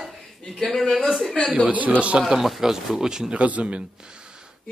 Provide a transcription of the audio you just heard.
И вот Шрила Шанта Махарадж был очень разумен.